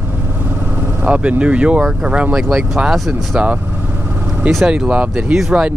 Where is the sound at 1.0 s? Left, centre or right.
Right.